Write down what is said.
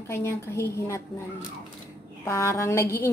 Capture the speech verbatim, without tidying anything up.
Kanyang kahihinatnan. Parang nag.